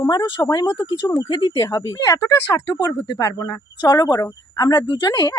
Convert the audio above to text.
তোমারও সময় মতো কিছু মুখে দিতে হবে। আমি এতটা স্বার্থপর হতে পারবো না। চলো বরং আমরা দুজনে।